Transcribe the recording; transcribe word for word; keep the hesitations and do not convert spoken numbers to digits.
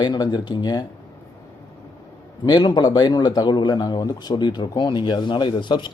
பயனடைஞ்சிருக்கீங்க. மேலும் பல பயனுள்ள தகவல்களை நாங்கள் வந்து சொல்லிகிட்டு இருக்கோம். நீங்கள் அதனால இதை சப்ஸ்கிரைப்.